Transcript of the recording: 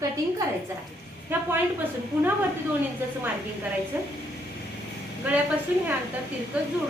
Cutting करायचं आहे. ह्या पॉईंटपासून पुन्हा वरती 2 इंचाचं मार्किंग करायचं. गळ्यापासून हे अंतर तिरकस जोडून.